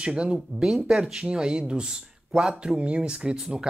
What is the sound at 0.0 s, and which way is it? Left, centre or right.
Speech, centre.